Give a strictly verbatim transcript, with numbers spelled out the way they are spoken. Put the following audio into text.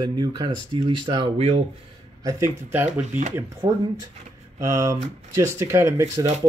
A new kind of steely style wheel. I think that that would be important, um, just to kind of mix it up.